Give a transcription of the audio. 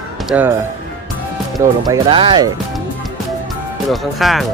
เออ กระโดดลงไปก็ได้ กระโดดข้างๆ